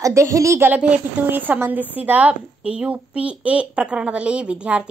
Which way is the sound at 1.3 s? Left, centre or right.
Right.